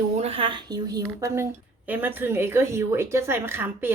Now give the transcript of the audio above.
หิวนะคะ หิวหิวแป๊บนึง เอมาถึงเอก็หิว เอจะใส่มะขามเปียก